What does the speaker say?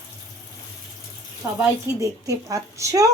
সবাই কি দেখতে পাচ্ছ?